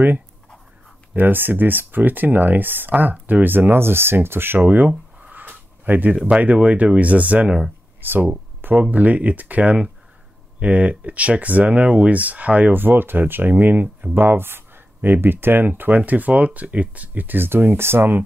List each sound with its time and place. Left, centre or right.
1.1 s speech: right
4.6 s speech: right
5.3 s a sound: right
6.2 s speech: right
8.0 s speech: right
8.5 s a sound: right
8.9 s speech: right
12.7 s speech: right
16.1 s speech: right